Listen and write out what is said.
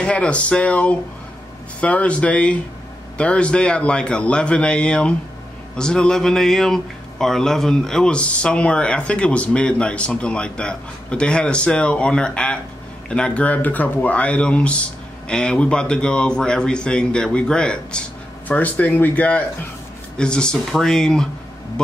Had a sale Thursday at like 11 a.m. Was it 11 a.m. or 11? It was somewhere, I think it was midnight, something like that. But they had a sale on their app, and I grabbed a couple of items, and we about to go over everything that we grabbed. First thing we got is the Supreme.